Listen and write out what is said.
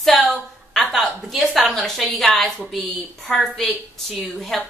So I thought the gifts that I'm going to show you guys will be perfect to help